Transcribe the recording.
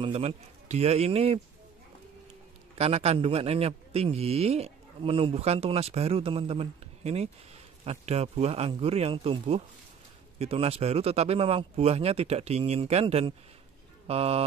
Teman-teman, dia ini karena kandungan airnya tinggi menumbuhkan tunas baru teman-teman. Ini ada buah anggur yang tumbuh di tunas baru, tetapi memang buahnya tidak diinginkan dan